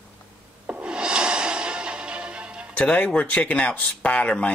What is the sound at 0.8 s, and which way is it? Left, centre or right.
Music, centre.